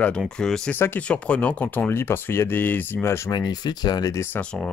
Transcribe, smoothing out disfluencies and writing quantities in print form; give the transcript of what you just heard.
Donc c'est ça qui est surprenant quand on le lit, parce qu'il y a des images magnifiques, hein, les dessins sont